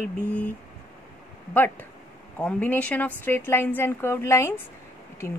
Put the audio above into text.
B. But combination of straight lines and curved lines, it